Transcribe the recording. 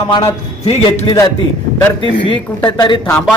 प्रमाणात फी घेतली जाते, तर ती फी कुठेतरी थांबा.